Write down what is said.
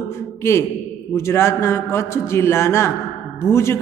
કે ગુજરાતના કચ્છ જિલ્લાના ભુજ.